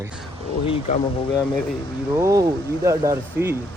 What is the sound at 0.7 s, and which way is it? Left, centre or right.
Speech, centre.